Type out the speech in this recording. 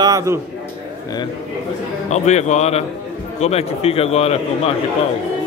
É. Vamos ver agora como é que fica agora com o Marco e Paulo.